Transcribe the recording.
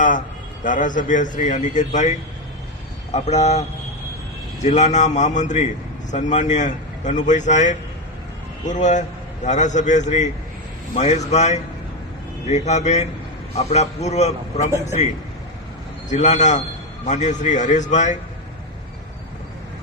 ધારાસભ્ય શ્રી અનિકેતભાઈ, આપણા જિલ્લાના મહામંત્રી સન્માન્ય કનુભાઈ સાહેબ, પૂર્વ ધારાસભ્ય શ્રી મહેશભાઈ, રેખાબેન, આપણા પૂર્વ પ્રમુખ શ્રી જિલ્લાના માન્ય શ્રી હરેશભાઈ.